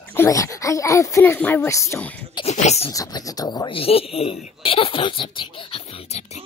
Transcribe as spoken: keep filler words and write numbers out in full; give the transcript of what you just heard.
Oh my god, I, I finished my redstone. The piston's open the door. I found something. I found something.